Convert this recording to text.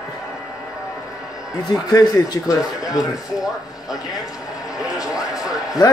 You see Casey Chiclets movement. Again, it is Langford.